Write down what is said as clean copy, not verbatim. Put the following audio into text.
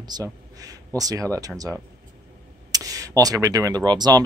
So we'll see how that turns out. I'm also going to be doing the Rob Zombie.